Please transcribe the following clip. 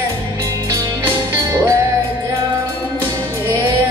We're down.